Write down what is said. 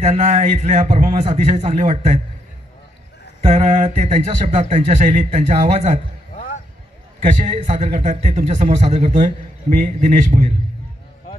त्यांना इथल्या परफॉर्मन्स अतिशय चांगले वाटत आहेत, तर ते त्यांच्या शब्दात, त्यांच्या शैलीत, त्यांच्या आवाजात कसे सादर करतात ते तुमच्यासमोर सादर करतोय मी दिनेश भोईर.